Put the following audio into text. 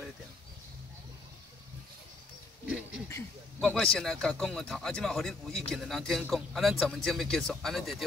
我先来共讲个头，啊，这马予恁有意见的人听讲，啊，咱10分钟欲结束，按呢就对。